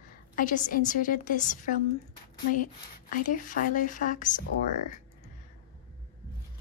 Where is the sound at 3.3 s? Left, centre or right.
Left.